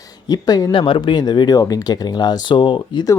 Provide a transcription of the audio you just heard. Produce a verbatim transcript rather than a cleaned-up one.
இப்போ என்ன மறுபடியும் இந்த வீடியோ அப்படின்னு கேட்குறீங்களா? ஸோ இது.